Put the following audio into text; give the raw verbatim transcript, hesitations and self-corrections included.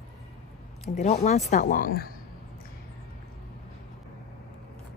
And they don't last that long.